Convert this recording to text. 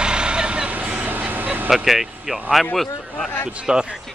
Okay, you know, I'm with good stuff.